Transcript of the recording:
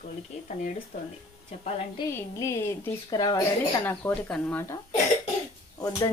స్కూల్కి తను ఏడుస్తోంది. చెప్పాలంటే ఇడ్లీ తీసుకురావాలని తన కోరిక అనమాట. వద్దని.